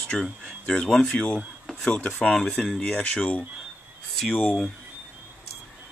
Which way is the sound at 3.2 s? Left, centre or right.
Left.